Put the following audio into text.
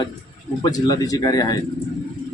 उपजिल्हाधिकारी आहेत.